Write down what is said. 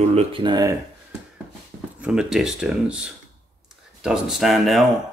You're looking at it from a distance, doesn't stand out.